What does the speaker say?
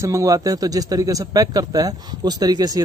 से मंगवाते हैं तो जिस तरीके से पैक करता है उस तरीके से।